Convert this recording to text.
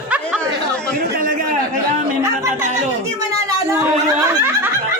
Ganun talaga, kailangan may mga tatalo. Hindi mananalo.